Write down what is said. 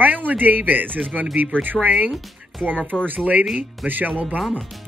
Viola Davis is going to be portraying former First Lady Michelle Obama.